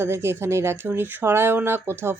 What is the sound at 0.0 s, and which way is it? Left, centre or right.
A man's voice, right.